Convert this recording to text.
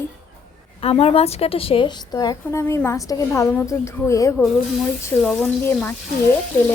আমার মাছ কাটা শেষ। তো এখন আমি মাছটাকে ভালো মতো ধুয়ে হলুদ মরিচ লবণ দিয়ে মাখিয়ে তেলে।